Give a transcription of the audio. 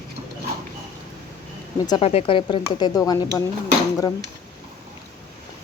मी चपात्या करेपर्यंत ते दोघांनी पण गरम गरम.